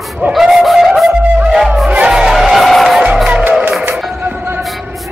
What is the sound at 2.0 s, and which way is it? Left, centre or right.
Music, centre.